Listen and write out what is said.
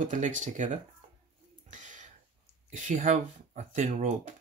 Put the legs together. If you have a thin rope,